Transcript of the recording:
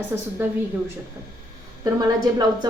असं सुद्धा व्ही घेऊ शकतात. तर मला जे ब्लाऊजचा